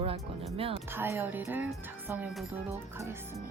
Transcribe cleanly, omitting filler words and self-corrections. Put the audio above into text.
뭘 할 거냐면 다이어리를 작성해 보도록 하겠습니다.